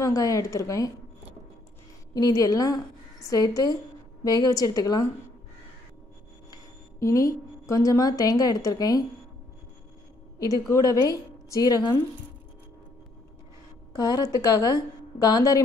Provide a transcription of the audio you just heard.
வெங்காயம் எடுத்திருக்கேன். இனி இது எல்லாம் சேர்த்து வேக வச்சு எடுத்துக்கலாம். இனி கொஞ்சமாக தேங்காய் எடுத்திருக்கேன். இது கூடவே ஜீரகம், காரத்துக்காக காந்தாரி.